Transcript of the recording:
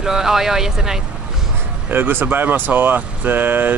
Och ja, jag är jättenöjd. Gustav Bergman sa att